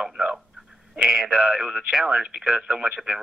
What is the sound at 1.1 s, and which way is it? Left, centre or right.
Speech, centre.